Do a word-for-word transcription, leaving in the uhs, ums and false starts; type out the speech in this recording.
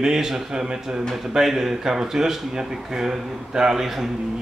Bezig met de, met de beide carburateurs, die heb ik, die heb ik daar liggen. Die